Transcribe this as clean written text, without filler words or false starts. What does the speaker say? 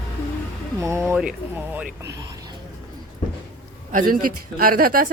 Morya Morya Morya. अजून किती? अर्धा तास.